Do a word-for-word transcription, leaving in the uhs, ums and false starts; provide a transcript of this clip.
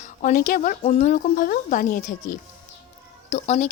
অনেকে আবার অন্যরকমভাবেও বানিয়ে থাকি। তো অনেকে।